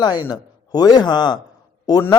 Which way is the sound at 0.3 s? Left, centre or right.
Centre.